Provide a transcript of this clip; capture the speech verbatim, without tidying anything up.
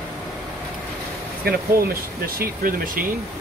It's gonna pull the, the sheet through the machine.